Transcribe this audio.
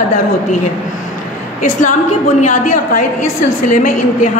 कदर होती है। इस्लाम के बुनियादी अक़ाइद इस सिलसिले में इंतहाई।